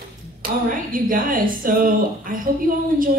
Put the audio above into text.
All right, you guys, so I hope you all enjoy.